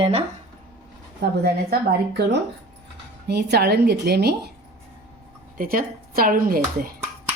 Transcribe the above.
ना साबुदाण्याचा बारीक करून ही चाळण घेतली मी, त्याच्यात चाळून घ्यायचं आहे.